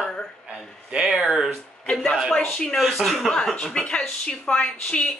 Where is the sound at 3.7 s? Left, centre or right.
Centre.